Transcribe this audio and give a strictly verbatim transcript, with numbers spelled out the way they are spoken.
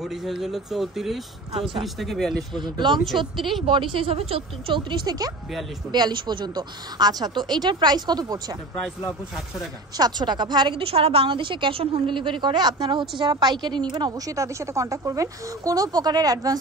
Body size হলো চৌত্রিশ, চৌত্রিশ থেকে বিয়াল্লিশ পর্যন্ত। লং ছত্রিশ, বডি সাইজ হবে চৌত্রিশ থেকে বিয়াল্লিশ বিয়াল্লিশ পর্যন্ত। আচ্ছা, তো এটার প্রাইস কত পড়ছে? প্রাইস হলো আপু সাতশো টাকা। সাতশো টাকা। ভাইয়ারা কিন্তু সারা বাংলাদেশে cash on home delivery করে। আপনারা হচ্ছে যারা পাইকারি নেবেন অবশ্যই তাদের সাথে কন্ট্যাক্ট করবেন, কোনো প্রকারের অ্যাডভান্স।